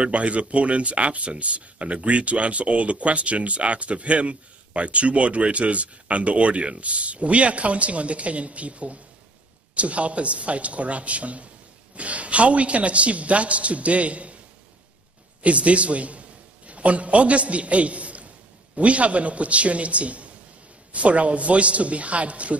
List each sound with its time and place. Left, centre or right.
0.0 s speech: right
15.4 s a man's voice: right